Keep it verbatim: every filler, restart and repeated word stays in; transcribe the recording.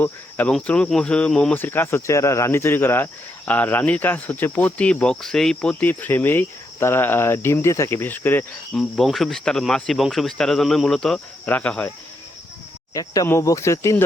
এবং শ্রমিক মৌমাছির কাজ হচ্ছে এরা রানী তৈরি করা। আর রানীর কাজ হচ্ছে প্রতি বক্সেই, প্রতি ফ্রেমেই তারা ডিম দিয়ে থাকে। বিশেষ করে বংশবিস্তার, মাছি বংশবিস্তারের জন্য মূলত রাখা হয়। একটা মৌ বক্সে তিন।